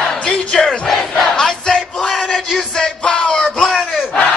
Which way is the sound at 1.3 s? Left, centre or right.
Centre.